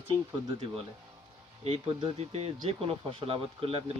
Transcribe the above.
Mulching পদ্ধতি বলে। এই পদ্ধতিতে যে কোনো ফসল আবাদ করলে আপনি।